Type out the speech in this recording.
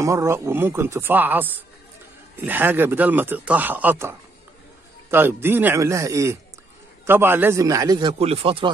مرة، وممكن تفعص الحاجة بدل ما تقطعها قطع. طيب دي نعمل لها إيه؟ طبعا لازم نعالجها كل فترة.